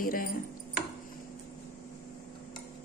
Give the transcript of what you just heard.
रहे हैं।